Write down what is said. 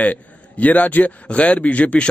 है। ये राज्य गैर बीजेपी।